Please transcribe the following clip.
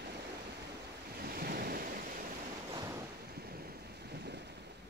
(no speech)